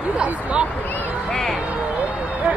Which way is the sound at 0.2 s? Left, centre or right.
Right.